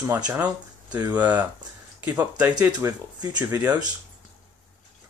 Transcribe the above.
To my channel to keep updated with future videos.